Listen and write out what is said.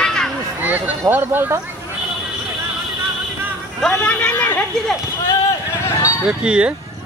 ধর বলটা। এ কি এ?